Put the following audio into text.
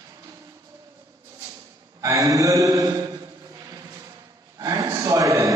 Angle and solid.